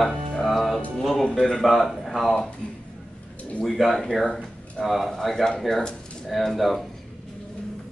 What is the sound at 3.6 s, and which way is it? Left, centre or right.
A man's voice, centre.